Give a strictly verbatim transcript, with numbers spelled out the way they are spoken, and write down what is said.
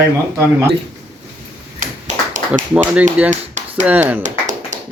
তো আমি Good morning, Jackson.